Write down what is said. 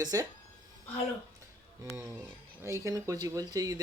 এসে ভালো। এইখানে কচি বলছে।